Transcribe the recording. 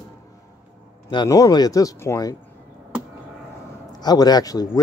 Now, normally at this point, I would actually